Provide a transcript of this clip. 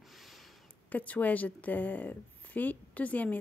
كتواجد في deuxième.